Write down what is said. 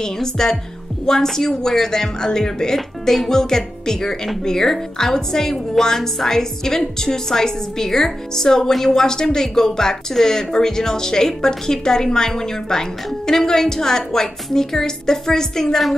Jeans that once you wear them a little bit, they will get bigger and bigger. I would say one size, even two sizes bigger. So when you wash them, they go back to the original shape, but keep that in mind when you're buying them. And I'm going to add white sneakers. The first thing that I'm